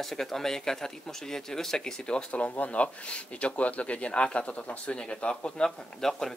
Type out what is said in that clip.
Amelyeket hát itt most ugye egy összekészítő asztalon vannak, és gyakorlatilag egy ilyen átláthatatlan szőnyeget alkotnak, de akkor,